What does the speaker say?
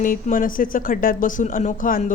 मनसेचं खड्ड्यात बसून अनोखं आंदोलन.